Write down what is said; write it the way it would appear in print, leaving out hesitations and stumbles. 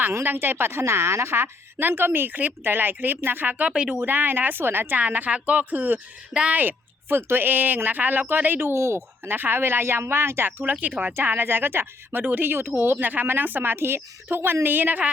วังดังใจปรารถนานะคะ นั่นก็มีคลิปหลาย ๆ คลิปนะคะ ก็ไปดูได้นะคะ ส่วนอาจารย์นะคะก็คือได้ฝึกตัวเองนะคะ แล้วก็ได้ดูนะคะ เวลายามว่างจากธุรกิจของอาจารย์อาจารย์ก็จะมาดูที่ YouTube นะคะ มานั่งสมาธิทุกวันนี้นะคะ